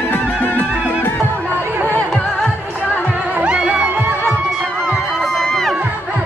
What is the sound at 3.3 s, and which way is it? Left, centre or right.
Music, centre.